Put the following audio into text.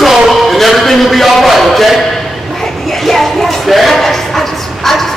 And everything will be all right, okay? Right, yes. Okay. I just.